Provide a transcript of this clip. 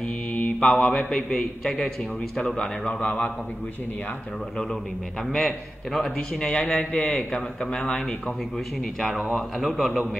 ဒီ power ပဲပိတ်ပိတ်ကြိုက်တဲ့ချိန်ကို restart လုပ်တာနဲ့ router က configuration တွေကကျွန်တော်တို့အလုပ်လုပ်နေမယ်။ဒါပေမဲ့ကျွန်တော် additional ရိုက်လိုက်တဲ့ command line တွေ configuration တွေကြတော့အလုပ်တော့လုပ်မယ်။